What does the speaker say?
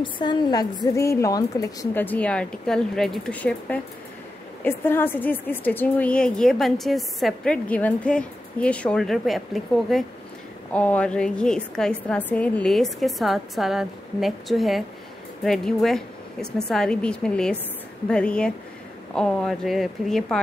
सन luxury lawn collection का जी article ready to ship है। इस तरह से जी इसकी स्टिचिंग हुई है। ये bunches separate given थे, ये शोल्डर पे एप्लिक हो गए और ये इसका इस तरह से लेस के साथ सारा नेक जो है रेडी हुआ है। इसमें सारी बीच में लेस भरी है और फिर ये पार्ट।